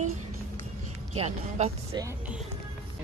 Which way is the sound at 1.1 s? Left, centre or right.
Right.